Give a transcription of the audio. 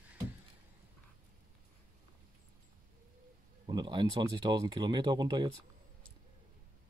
121.000 Kilometer runter jetzt.